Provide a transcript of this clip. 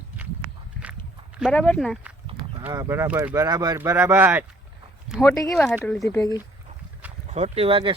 બરાબર ને? હા, બરાબર બરાબર બરાબર. હોટી કેવા હાટુ લીધી ભેગી? ખોટી વાગે.